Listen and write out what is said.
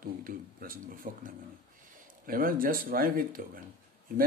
Itu present perfect namanya. Lewat just arrived itu kan.